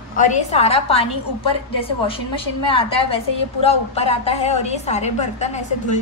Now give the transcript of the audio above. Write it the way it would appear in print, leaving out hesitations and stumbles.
और ये सारा पानी ऊपर जैसे वॉशिंग मशीन में आता है वैसे ये पूरा ऊपर आता है और ये सारे बर्तन ऐसे धुल।